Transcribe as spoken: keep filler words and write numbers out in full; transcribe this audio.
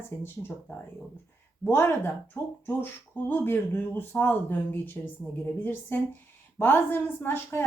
Senin için çok daha iyi olur. Bu arada çok coşkulu bir duygusal döngü içerisine girebilirsin. Bazılarınızın aşk hayatı